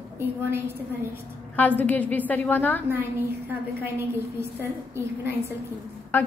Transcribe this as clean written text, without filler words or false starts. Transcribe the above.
Ich wohne in Stefanești. Hast du Geschwister, Ioana? Nein, ich habe keine Geschwister. Ich bin Einzelkind.